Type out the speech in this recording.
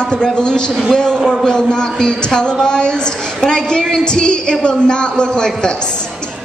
The revolution will or will not be televised, but I guarantee it will not look like this.